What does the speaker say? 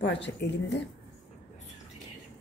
Parça elimde. Özür dilerim.